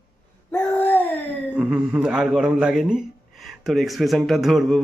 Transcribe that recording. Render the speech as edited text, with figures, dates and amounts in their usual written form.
আর গরম লাগেনি? তোর এক্সপ্রেশনটা ধরবো।